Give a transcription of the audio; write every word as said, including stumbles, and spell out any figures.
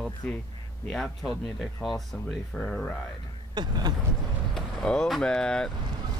The app told me to call somebody for a ride. Oh man.